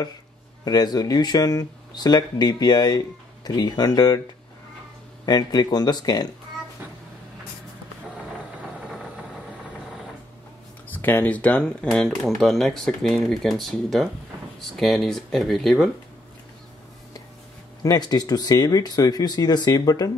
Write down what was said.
Resolution, select DPI 300 and click on the scan. Scan is done, and on the next screen we can see the scan is available. Next is to save it. So if you see the save button,